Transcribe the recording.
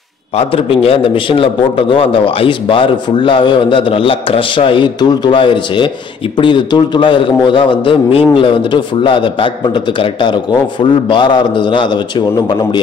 பார்த்துருப்பீங்க, இந்த மிஷினில் போட்டதும் அந்த ஐஸ் பார் ஃபுல்லாகவே வந்து அது நல்லா க்ரஷ் ஆகி தூள் தூளாயிருச்சு. இப்படி இது தூள் தூளாக இருக்கும்போது தான் வந்து மீனில் வந்துட்டு ஃபுல்லாக அதை பேக் பண்ணுறதுக்கு கரெக்டாக இருக்கும். ஃபுல் பாராக இருந்ததுன்னா அதை வச்சு ஒன்றும் பண்ண முடியாது.